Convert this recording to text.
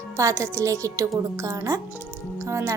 പാത്രത്തിലേക്ക് ഇട്ട് കൊടുക്കുകയാണ്.